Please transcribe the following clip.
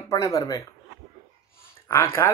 ಅರ್ಪಣೆ ಬರಬೇಕು. ಆ ಕಾಲ.